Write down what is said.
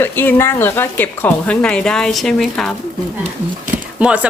เก้าอี้นั่งแล้วก็เก็บของข้างในได้ใช่ไหมครับ เหมาะสำ